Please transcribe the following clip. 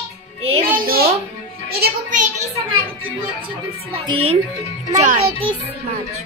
1 2, ये देखो पेटी हमारी कितनी अच्छी दूसरी 3 4 5।